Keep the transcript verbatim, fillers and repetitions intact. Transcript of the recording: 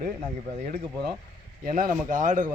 நாங்கள் இப்போ அதை எடுக்க போகிறோம். ஏன்னா நமக்கு ஆர்டர்.